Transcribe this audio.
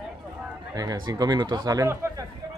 Venga, en 5 minutos salen.